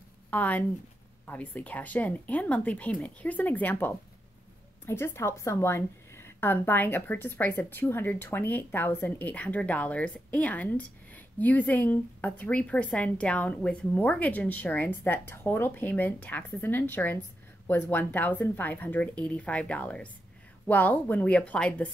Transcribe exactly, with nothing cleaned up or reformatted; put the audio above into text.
on obviously cash in and monthly payment. Here's an example. I just helped someone um, buying a purchase price of two hundred twenty-eight thousand eight hundred dollars and using a three percent down with mortgage insurance, that total payment, taxes and insurance was one thousand five hundred eighty-five dollars. Well, when we applied the